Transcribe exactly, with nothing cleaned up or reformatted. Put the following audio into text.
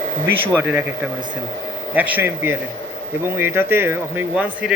বিশ ওয়াটের এক একটা করে সেল, একশো এম্পিয়ারের। এবং এটাতে আপনি ওয়ান সি।